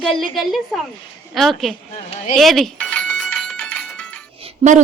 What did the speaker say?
గల్లు గల్లు song. Okay, ఏది? మరి?